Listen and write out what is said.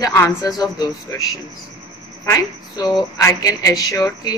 The answers of those questions. Fine. So I can assure कि